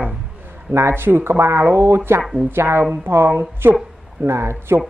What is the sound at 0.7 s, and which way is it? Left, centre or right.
A woman's voice, right.